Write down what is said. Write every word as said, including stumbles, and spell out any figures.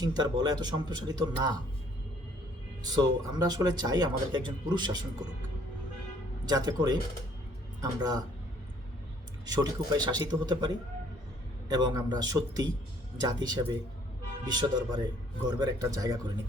চিন্তার বলয় এত সম্প্রসারিত না। সো আমরা আসলে চাই আমাদেরকে একজন পুরুষ শাসন করুক, যাতে করে আমরা সঠিক উপায়ে শাসিত হতে পারি এবং আমরা সত্যি জাতি হিসেবে বিশ্ব দরবারে গর্বের একটা জায়গা করে নিতে।